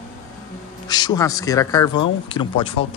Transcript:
Churrasqueira carvão, que não pode faltar.